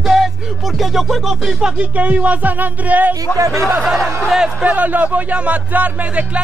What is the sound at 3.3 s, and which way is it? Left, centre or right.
Speech, left.